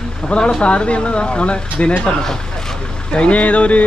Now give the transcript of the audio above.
അപ്പോൾ നമ്മളെ സാരഥി എന്നത് നമ്മളെ ദിനേശാണ് കേട്ടോ. കഴിഞ്ഞ ഏതോ ഒരു